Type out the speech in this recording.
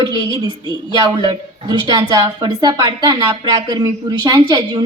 लोटलेली दिसते. या उलट दुष्टांचा फडसा पाडताना पराक्रमी पुरुषांच्या जीवनात.